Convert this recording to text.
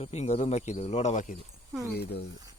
ಹಿಂಗೆ ಅದೊಂದು ಹಾಕಿದ್ದು, ಲೋಡ ಹಾಕಿದ್ದು ಇದು.